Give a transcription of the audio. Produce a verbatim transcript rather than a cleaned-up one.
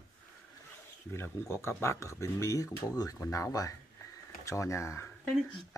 Vì là cũng có các bác ở bên Mỹ cũng có gửi quần áo về cho nhà.